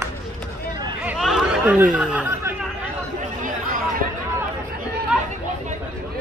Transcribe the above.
Wih.